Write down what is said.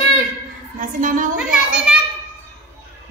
नासे नाना हो गया।